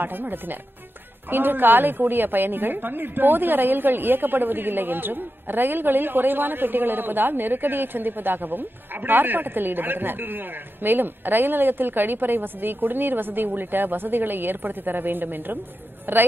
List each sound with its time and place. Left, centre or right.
0.0 s a woman's voice: right